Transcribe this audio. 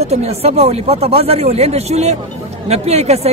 Watoto 700 walipata bursary, walienda shule na pia.